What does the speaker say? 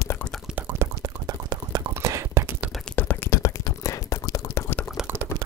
Taco, taco, taco, taco, taco, taco, taco, taco. Taquito, taquito, taquito, taquito. Taco, taco, taco, taco, taco, taco.